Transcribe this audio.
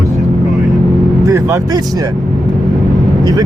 Spokojnie. Ty, faktycznie. I